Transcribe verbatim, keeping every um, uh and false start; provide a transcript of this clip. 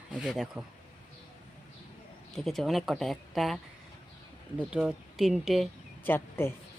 এই যে দেখো, দেখেছো অনেক কটা, একটা দুটো তিনটে চারটে।